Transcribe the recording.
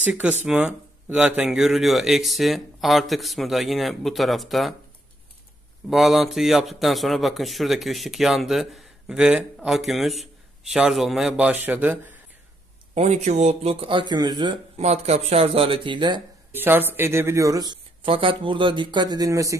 Eksi kısmı zaten görülüyor, eksi, artı kısmı da yine bu tarafta. Bağlantıyı yaptıktan sonra bakın şuradaki ışık yandı ve akümüz şarj olmaya başladı. 12 voltluk akümüzü matkap şarj aletiyle şarj edebiliyoruz. Fakat burada dikkat edilmesi